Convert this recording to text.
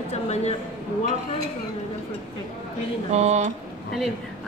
Macam banyak buah kan, so ada fruit cake. Really nice. Oh, Halin.